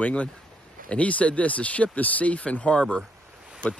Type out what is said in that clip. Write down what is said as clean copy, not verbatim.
England. And he said this: a ship is safe in harbor, but